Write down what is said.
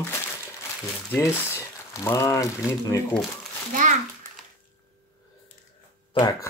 Здесь магнитный куб. Да. Так,